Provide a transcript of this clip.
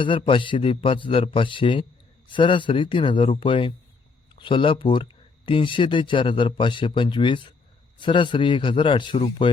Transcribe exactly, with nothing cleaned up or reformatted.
हजार पाचशे ते पाच हजार पाचशे, सरासरी तीन हजार रुपये. सोलापूर तीनशे ते चार हजार पाचशे पंचवीस, सरासरी एक हजार आठशे रुपये.